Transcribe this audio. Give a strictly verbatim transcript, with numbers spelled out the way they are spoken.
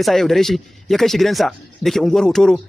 Sa ya yaudare shi, ya kai shi gidansa da ke unguwar Hotoro.